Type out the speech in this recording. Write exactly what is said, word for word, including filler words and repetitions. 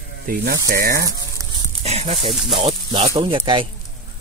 Thì nó sẽ nó sẽ đổ đỡ tốn da cây.